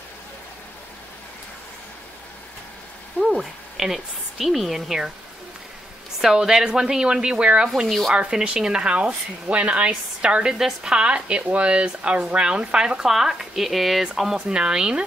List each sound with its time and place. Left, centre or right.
3.2 s a woman's voice: centre
6.2 s speech: centre
8.1 s speech: centre